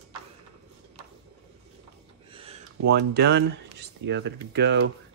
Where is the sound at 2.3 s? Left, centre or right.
Centre.